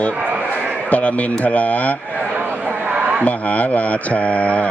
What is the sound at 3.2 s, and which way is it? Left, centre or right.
Speech, left.